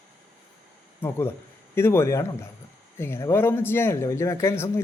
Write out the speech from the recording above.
നോക്കുക, ഇതുപോലെയാണ് ഉണ്ടാവുക. ഇങ്ങനെ വേറെ ഒന്നും ചെയ്യാനില്ല, വലിയ മെക്കാനിസം ഒന്നും.